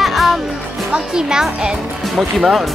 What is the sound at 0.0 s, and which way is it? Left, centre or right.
Music, centre.